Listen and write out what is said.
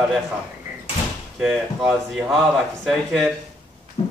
که قاضی ها و کسایی که.